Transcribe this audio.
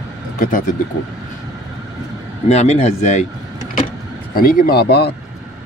قطعة الديكور. نعملها إزاي؟ هنيجي مع بعض.